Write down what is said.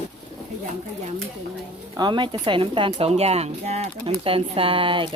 ขยำขยำเสร็จแล้ว อ๋อแม่จะใส่น้ำตาลสองอย่าง จ้าต้อง น้ำตาลทราย